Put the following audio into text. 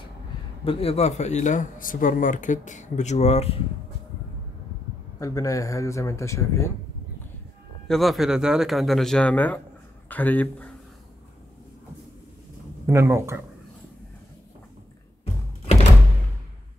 بالإضافة إلى سوبر ماركت بجوار البناية هذه زي ما أنتم شايفين. إضافة إلى ذلك عندنا جامع قريب من الموقع.